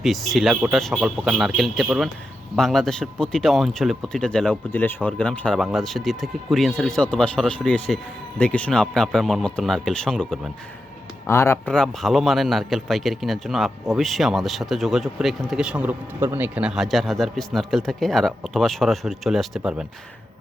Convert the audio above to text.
Piece শিলা গোটা সকল প্রকার নারকেল নিতে পারবেন। বাংলাদেশের প্রতিটা অঞ্চলে, প্রতিটা জেলা, উপজেলা, শহর, গ্রাম সারা বাংলাদেশে দিয়ে থাকি কুরিয়ান সার্ভিসে, অথবা সরাসরি এসে দেখে শুনে আপনি আপনার মন মতো নারকেল সংগ্রহ করবেন। আর আপনারা ভালো মানের নারকেল পাইকারি কেনার জন্য অবশ্যই আমাদের সাথে যোগাযোগ করে এখান থেকে সংগ্রহ করতে পারবেন। এখানে হাজার হাজার পিস নারকেল থাকে, আর অথবা সরাসরি চলে আসতে পারবেন।